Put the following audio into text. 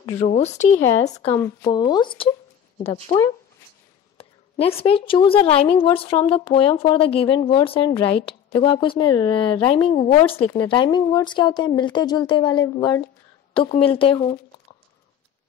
Rosti has composed the poem. Next page, choose a rhyming words from the poem for the given words and write. देखो आपको इसमें rhyming words लिखने। Rhyming words क्या होते हैं? मिलते जुलते वाले वर्ड, तुक मिलते हो।